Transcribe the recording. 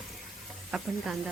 आपण कांदा.